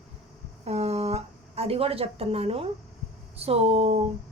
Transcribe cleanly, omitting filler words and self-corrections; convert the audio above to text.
అది కూడా చెప్తున్నాను. సో.